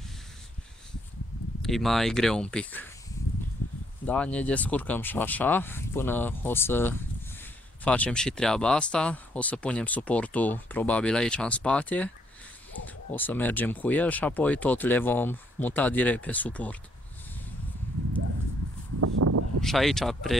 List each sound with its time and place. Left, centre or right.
1.6 s speech: centre
4.0 s speech: centre
18.9 s a sound: right
19.6 s speech: centre